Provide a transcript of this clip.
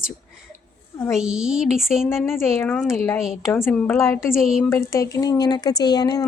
അപ്പോൾ ഈ ഡിസൈൻ തന്നെ ചെയ്യണമെന്നില്ല, ഏറ്റവും സിമ്പിളായിട്ട് ചെയ്യുമ്പോഴത്തേക്കിന് ഇങ്ങനെയൊക്കെ ചെയ്യാനേ.